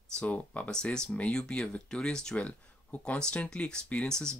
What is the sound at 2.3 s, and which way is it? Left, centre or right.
Speech, left.